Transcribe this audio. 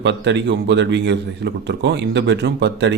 10 அடிக்கு 9 அடிங்கிற சைஸில் கொடுத்துருக்கோம். இந்த பெட்ரூம் 10 அடி.